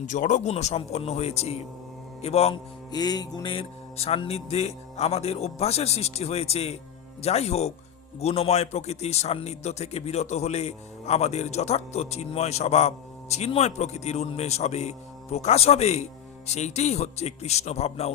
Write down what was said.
জড়গুণ সম্পন্ন হয়েছি এবং এই গুণের সান্নিধ্যে আমাদের অভ্যাসের সৃষ্টি হয়েছে। যাই হোক, গুণময় প্রকৃতির সান্নিধ্য থেকে বিরত হলে আমাদের যথার্থ চিন্ময় স্বভাব, চিন্ময় প্রকৃতির উন্মেষ হবে, প্রকাশ হবে। সেইটিই হচ্ছে কৃষ্ণ ভাবনা।